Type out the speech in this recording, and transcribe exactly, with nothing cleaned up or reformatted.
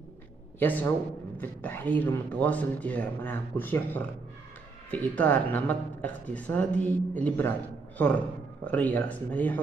يسعوا في التحرير المتواصل للتجارة، معناها كل شيء حر في إطار نمط اقتصادي ليبرالي حر، حرية رأسمالية حرة.